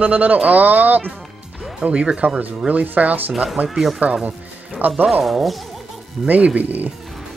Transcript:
No, no, no, no. Oh! Oh, he recovers really fast, and that might be a problem. Although, maybe.